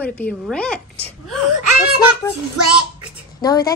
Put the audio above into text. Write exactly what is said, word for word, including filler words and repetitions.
Would it be wrecked? Ah, that's wrecked. No, that's.